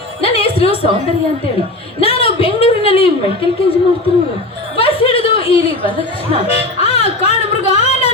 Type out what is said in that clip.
ನನ್ನ ಹೆಸರು ಸೌಂದರ್ಯ ಅಂತೇಳಿ. ನಾನು ಬೆಂಗಳೂರಿನಲ್ಲಿ ಮೆಡಿಕಲ್ ಕೆಜಿ ಮಾಡ್ತಿರೋದು. ಬಸ್ ಹಿಡಿದು ಇಲ್ಲಿ ಬಂದ ತಕ್ಷಣ ಆ ಕಾಡು ಮೃಗ.